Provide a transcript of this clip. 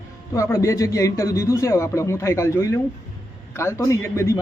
તો આપણે બે જગ્યાએ ઇન્ટરવ્યૂ દીધું છે. હવે આપણે શું થાય કાલ જોઈ લેવું. કાલ તો નહીં, એક બે દી.